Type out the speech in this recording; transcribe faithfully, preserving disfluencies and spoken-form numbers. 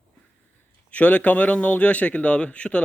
Şöyle kameranın olacağı şekilde abi şu tarafa.